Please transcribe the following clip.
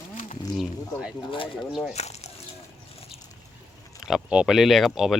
ต้องจุ่มลงเดี๋ยวมันน้อย ครับออกไปเรื่อยๆครับออกไป